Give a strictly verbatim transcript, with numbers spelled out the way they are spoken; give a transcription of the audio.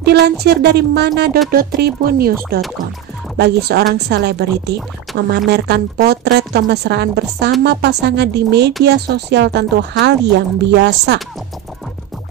Dilansir dari manado dot tribunnews dot com, bagi seorang selebriti, memamerkan potret kemesraan bersama pasangan di media sosial tentu hal yang biasa.